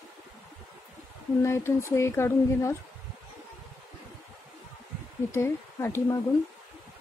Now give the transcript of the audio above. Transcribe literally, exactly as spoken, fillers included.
पुन्हा इथून सुई काढून घेणार इथे पाठीमागून.